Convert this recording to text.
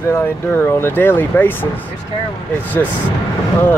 That I endure on a daily basis. It's terrible. It's just.